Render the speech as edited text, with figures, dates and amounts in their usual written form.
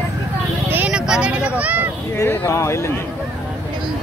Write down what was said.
వెళ్ళింది.